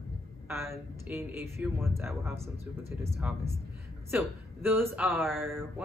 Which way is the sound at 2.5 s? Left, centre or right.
Centre.